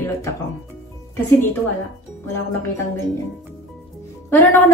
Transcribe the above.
Hilot ako. Kasi dito wala. Wala akong makitang ganyan. Meron ako.